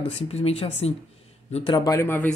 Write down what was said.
Simplesmente assim. No trabalho, uma vez.